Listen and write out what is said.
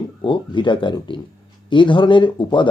ও beta carotene. এই ধরনের উপাদান।